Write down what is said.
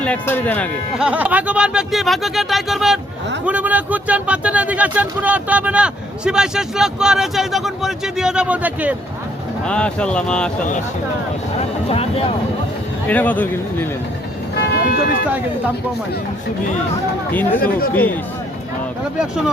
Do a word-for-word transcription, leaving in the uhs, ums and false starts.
লেকচারই দেন আগে। ভাগ্যবান ব্যক্তি ভাগ্যকে ট্রাই করবেন, মনে মনে খুঁজছেন পাচ্ছেন না, এদিকে আসছেন, কোনো অর্থ হবে না। সিপাই শেষ লক্ষ্য আর এসে যখন পরিচয় দিয়ে যাবো দেখেন। মাশাল্লাহ মাশাল্লাহ। এটা কত নিলেন? তিনশো বিশ টাকা কেজি, দাম কম হয়। তিনশো বিশ। তিনশো বিশ। তাহলে একশো।